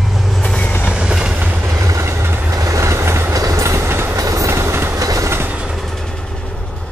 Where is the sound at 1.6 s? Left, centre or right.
Right.